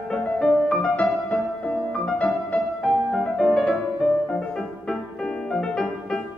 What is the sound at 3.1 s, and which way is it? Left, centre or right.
Music, centre.